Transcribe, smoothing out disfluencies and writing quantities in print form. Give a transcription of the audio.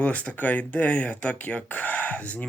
Ось така ідея, так як знімаю.